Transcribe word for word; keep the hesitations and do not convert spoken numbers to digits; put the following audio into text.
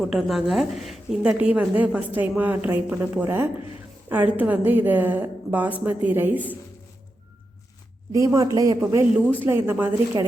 போட்டிருந்தாங்க. இந்த டீ வந்து ஃபஸ்ட் டைமாக ட்ரை பண்ண போகிறேன். அடுத்து வந்து இது பாஸ்மதி ரைஸ். டிமார்ட்டில் எப்போவுமே லூஸில் இந்த மாதிரி கிடை.